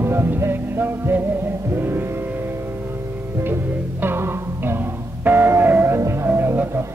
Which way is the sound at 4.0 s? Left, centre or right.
Right.